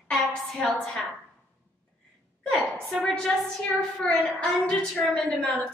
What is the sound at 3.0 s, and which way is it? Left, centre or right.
A woman's voice, centre.